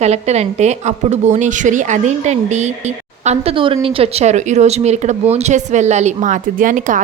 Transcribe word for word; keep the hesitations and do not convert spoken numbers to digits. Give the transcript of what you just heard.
Collector అంటే అప్పుడు భువనేశ్వరి, అదేంటండి అంత దూరం నుంచి వచ్చారు, ఈరోజు మీరు ఇక్కడ భోంచేసి వెళ్ళాలి, మా ఆతిథ్యాన్ని.